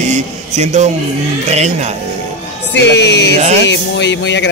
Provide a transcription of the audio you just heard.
Siendo reina de la comunidad. Sí, muy, muy agradecida.